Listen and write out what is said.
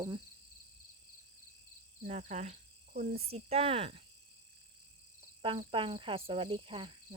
นะคะ คุณซิต้า ปังปังค่ะ สวัสดีค่ะ